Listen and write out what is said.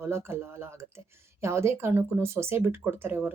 ಕಲ್ಲೋಲ ಆಗುತ್ತೆ. ಯಾವುದೇ ಕಾರಣಕ್ಕೂ ಸೊಸೆ ಬಿಟ್ಕೊಡ್ತಾರೆ ಹೊರತು.